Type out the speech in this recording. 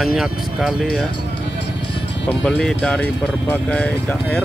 Banyak sekali ya pembeli dari berbagai daerah.